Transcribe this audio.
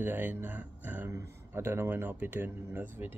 Today and that. I don't know when I'll be doing another video.